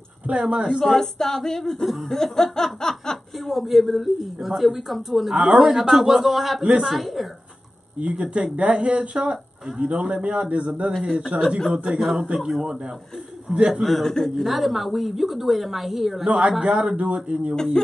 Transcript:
Playing my You gonna stop him? He won't be able to leave until we come to an agreement about what's gonna happen to my hair. You can take that headshot. If you don't let me out, there's another headshot you're gonna take. I don't think you want that one. Definitely don't think you want Not in my weave. You could do it in my hair. Like no, I gotta do it in your weave.